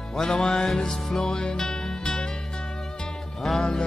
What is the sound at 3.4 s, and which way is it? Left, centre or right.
Music, centre.